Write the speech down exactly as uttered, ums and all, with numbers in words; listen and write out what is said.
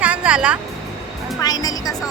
छान झाला. फायनली कसं.